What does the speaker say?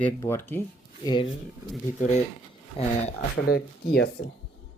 দেখবো আর কি এর ভিতরে আসলে কি আছে।